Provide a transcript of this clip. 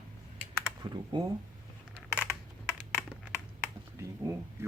그리고.